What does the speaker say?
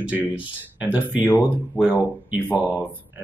Introduced, and the field will evolve.